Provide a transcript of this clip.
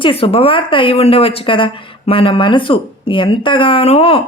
శుభవార్త అయి ఉండవచ్చు కదా. మన మనసు ఎంతగానో.